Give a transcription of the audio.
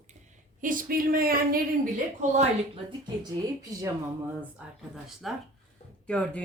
Hiç bilmeyenlerin bile kolaylıkla dikeceği pijamamız arkadaşlar. Gördüğünüz.